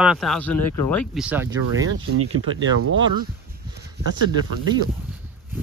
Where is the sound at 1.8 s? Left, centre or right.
Right.